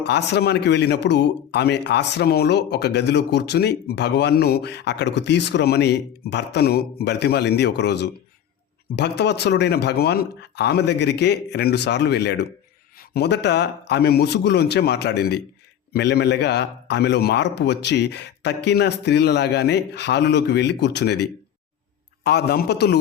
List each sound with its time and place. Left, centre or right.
0.0 s speech: left